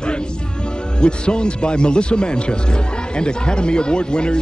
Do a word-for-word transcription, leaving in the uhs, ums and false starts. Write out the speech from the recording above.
With songs by Melissa Manchester and Academy Award winners.